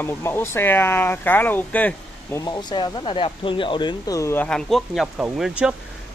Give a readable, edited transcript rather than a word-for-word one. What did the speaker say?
Một mẫu xe khá là ok, một mẫu xe rất là đẹp, thương hiệu đến từ Hàn Quốc, nhập khẩu nguyên chiếc.